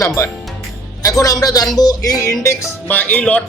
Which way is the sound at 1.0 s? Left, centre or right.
Left.